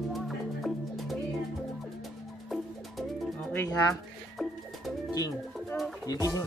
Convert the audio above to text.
Okay ha? King. Gigising.